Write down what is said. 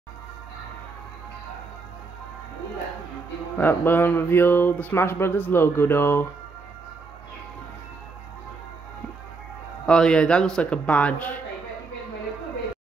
That button reveal the Smash Brothers logo though. Oh yeah, that looks like a badge.